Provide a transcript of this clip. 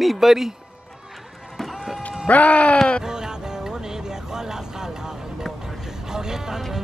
Buddy. Bruh.